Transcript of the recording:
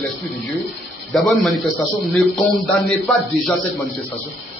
l'Esprit de Dieu. D'abord, une manifestation, ne condamnez pas déjà cette manifestation.